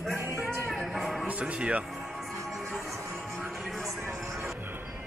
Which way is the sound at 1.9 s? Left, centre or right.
Centre.